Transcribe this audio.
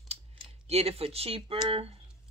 Get it for cheaper.